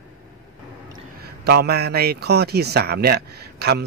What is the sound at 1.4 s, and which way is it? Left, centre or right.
Speech, right.